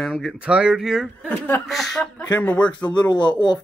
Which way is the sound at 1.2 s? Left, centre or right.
Centre.